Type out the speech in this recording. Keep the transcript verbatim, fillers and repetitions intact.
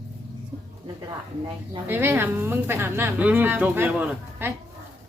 ในตลาดใน ไปไม่ทำมึงไปอาบน้ำ อืมโจกเฮียบ่น่ะ ไป